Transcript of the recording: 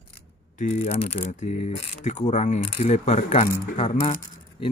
Dikurangi, dilebarkan karena.